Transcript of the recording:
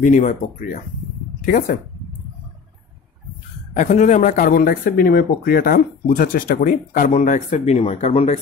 বিনিময় প্রক্রিয়া। ঠিক আছে, এখন যদি আমরা কার্বন ডাইঅক্সাইড বিনিময় প্রক্রিয়াটা বোঝার চেষ্টা করি, কার্বন ডাইঅক্সাইড